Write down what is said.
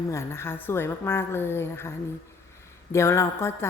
เหมือนนะคะ สวยมากๆเลยนะคะนี่ เดี๋ยวเราก็จะ